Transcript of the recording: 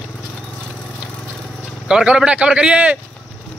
Cover करो बेटा, cover करिए।